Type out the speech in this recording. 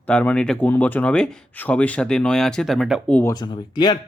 তার মানে এটা কোন বচন হবে? সবের সাথে নয় আছে, তার মানে এটা ও বচন হবে। ক্লিয়ার?